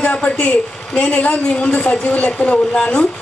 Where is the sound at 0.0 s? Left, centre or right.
Left.